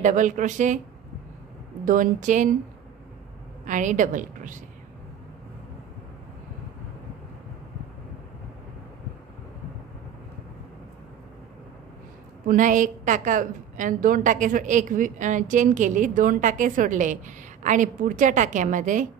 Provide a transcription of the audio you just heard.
Double crochet, 2 chain आणि double crochet. पुन्हा एक टाका, 2 टाके एक चेन केली, 2 टाके सोडले आणि पुढच्या टाक्यामध्ये.